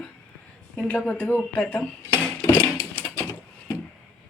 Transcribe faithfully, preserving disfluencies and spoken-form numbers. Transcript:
దీంట్లో కొద్దిగా ఉప్పు వేద్దాం.